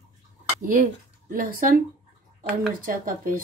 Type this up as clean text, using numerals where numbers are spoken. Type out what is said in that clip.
ये लहसुन और मिर्चा का पेस्ट।